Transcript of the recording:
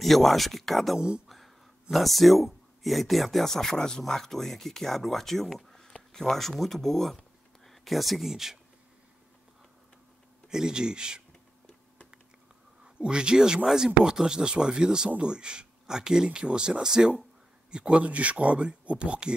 E eu acho que cada um nasceu, e aí tem até essa frase do Mark Twain aqui que abre o artigo, que eu acho muito boa, que é a seguinte. Ele diz: os dias mais importantes da sua vida são dois: aquele em que você nasceu e quando descobre o porquê.